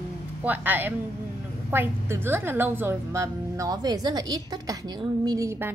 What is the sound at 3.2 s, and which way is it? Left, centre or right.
A woman's voice, right.